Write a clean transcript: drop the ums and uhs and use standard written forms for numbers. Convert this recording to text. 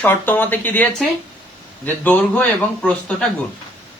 শর্ত মতে কি দিয়েছি যে দৈর্ঘ্য এবং প্রস্থটা গুণ।